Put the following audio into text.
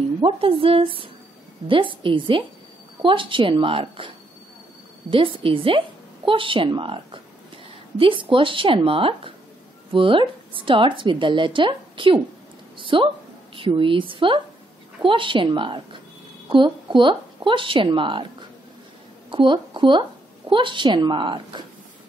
What is this? This is a question mark. This is a question mark. This question mark word starts with the letter Q. So, Q is for question mark. Q, Q, question mark. Q, Q, question mark.